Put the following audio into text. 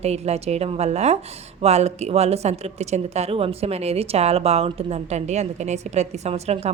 ఇట్లా చేయడం వల్ల వాళ్ళు సంతృప్తి చెందుతారు, వంశం అనేది చాలా బాగుంటుందంటండి. అందుకనేసి ప్రతి సంవత్సరం.